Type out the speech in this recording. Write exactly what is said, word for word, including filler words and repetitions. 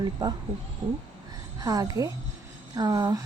ಸ್ವಲ್ಪ ಉಪ್ಪು, ಹಾಗೆ.